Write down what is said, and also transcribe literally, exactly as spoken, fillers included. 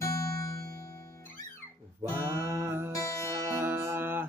Why?